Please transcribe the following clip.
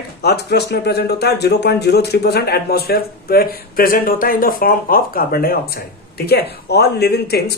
Earth crust में present होता है, 0.03% एटमॉस्फेयर पे प्रेजेंट होता है in the form of carbon dioxide, ठीक है। All living things.